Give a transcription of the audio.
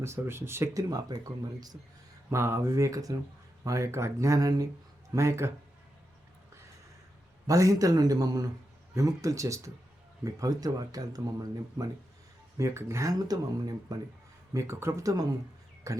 సర్వేశ్వరుని శక్తిని మాపై కుమ్మరిస్తూ మా అవివేకతను, మా యొక్క అజ్ఞానాన్ని, మా యొక్క బలహీనతల నుండి మమ్మల్ని విముక్తులు చేస్తూ మీ పవిత్ర వాక్యాలతో మమ్మల్ని నింపమని, మీ యొక్క జ్ఞానంతో మమ్మల్ని నింపమని, మీ యొక్క కృపతో మమ్మల్ని.